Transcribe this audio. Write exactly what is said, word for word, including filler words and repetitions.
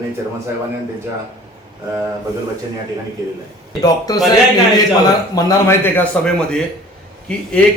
Chairman साहेबांनी आणि त्यांच्या अं, बगल बच्चांनी या ठिकाणी केलेलं आहे. डॉक्टर साहेब नेहमी एक म्हणणार म्हणणार माहिती आहे का सभेमध्ये की एक.